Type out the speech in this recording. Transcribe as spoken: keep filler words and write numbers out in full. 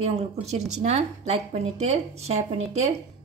உங்களுக்கு பிடிச்சிருந்துச்சின்னா லைக் பண்ணிவிட்டு ஷேர் பண்ணிவிட்டு.